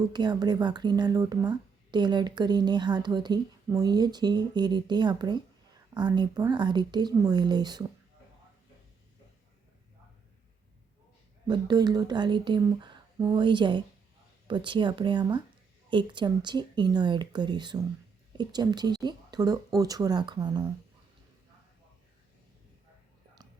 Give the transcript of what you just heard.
કે આપણે ભાખરીના લોટમાં તેલ એડ કરીને હાથથી મોઈએ છીએ, એ રીતે આપણે આને પણ આ રીતે જ મોઈ લઈશું. બધો જ લોટ આ રીતે મોવાઈ જાય પછી આપણે આમાં 1 ચમચી ઈનો એડ કરીશું. 1 ચમચીથી થોડો ઓછો રાખવાનો.